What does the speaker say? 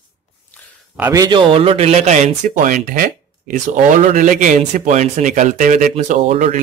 अब ये जो ओवरलोड रिले का एनसी पॉइंट है, इस ओवरलोड रिले के एनसी पॉइंट से निकलते हुए, that means overload.